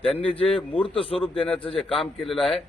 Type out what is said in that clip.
त्यांनी जे मूर्त स्वरूप देण्याचं जे काम केलेलं आहे.